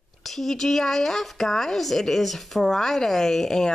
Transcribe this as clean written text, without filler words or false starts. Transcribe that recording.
TGIF, guys, it is Friday,